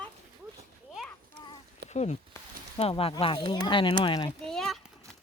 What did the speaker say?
พุ่น ว่าวากวากอยู่ไอ้น้อยๆน่ะ Det.